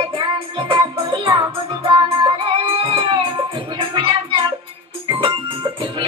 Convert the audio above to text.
जान के ना कोई आँख दिखाना रे।